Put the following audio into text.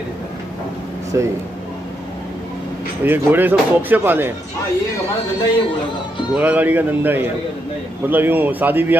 सही। तो ये घोड़े सब शौक से पाले हैं? हाँ, ये हमारा धंधा ही है घोड़ा का। घोड़ा गाड़ी का धंधा ही है, मतलब यूँ शादी ब्याह।